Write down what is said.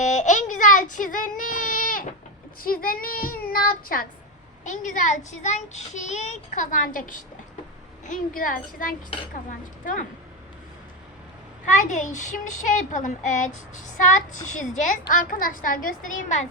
En güzel çizeni ne yapacaksın? En güzel çizen kişiyi kazanacak işte. En güzel çizen kişi kazanacak, tamam mı? Haydi şimdi şey yapalım. Saat çizeceğiz. Arkadaşlar, göstereyim ben.